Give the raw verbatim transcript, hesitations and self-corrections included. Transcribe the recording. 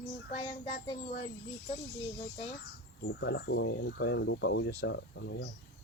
Pa yung dating World Vision, di ba tayo? Hindi pa anak ko, may ano pa yan, lupa o dyan sa ano yan.